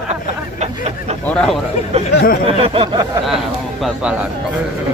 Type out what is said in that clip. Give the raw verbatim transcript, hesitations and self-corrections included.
Ora ora. Nah, bal-balan kok.